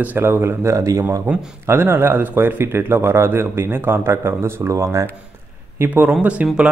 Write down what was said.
செலவுகள் வந்து அதிகமாகும். அதனால அது ஸ்கொயர் ஃபீட் ரேட்டில் வராது அப்படின்னு கான்ட்ராக்டர் வந்து சொல்லுவாங்க. இப்போது ரொம்ப சிம்பிளாக.